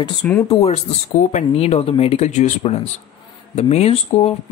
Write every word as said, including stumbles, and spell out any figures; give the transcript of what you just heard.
Let us move towards the scope and need of the medical jurisprudence. The main scope.